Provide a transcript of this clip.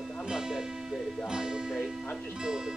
I'm not that great a guy, okay? I'm just doing the